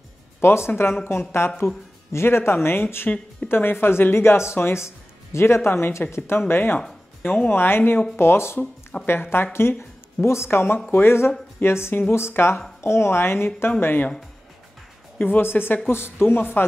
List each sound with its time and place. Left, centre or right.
0.4 s speech: left
6.4 s speech: left
9.2 s speech: left
15.1 s speech: left